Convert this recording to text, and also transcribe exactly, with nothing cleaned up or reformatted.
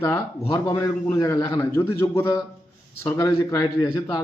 তা ঘর পাবেন এরকম কোনো জায়গায় লেখা নাই। যদি যোগ্যতা সরকারের যে ক্রাইটেরিয়া আছে তার।